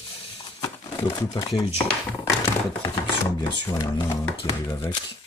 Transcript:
Donc le package, pas de protection bien sûr, il n'y a rien, hein, qui arrive avec.